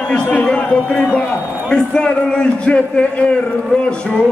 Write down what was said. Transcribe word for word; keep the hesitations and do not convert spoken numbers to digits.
Câștigă împotriva Misarului G T R Roșu.